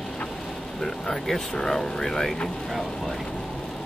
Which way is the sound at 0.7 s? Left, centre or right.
Centre.